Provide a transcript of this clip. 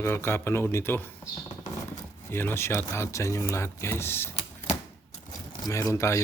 Makakapanood nito. Yan o, shout out sa inyong lahat, guys. Mayroon tayo.